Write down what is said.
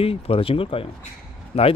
벌어진 걸까요? 나이.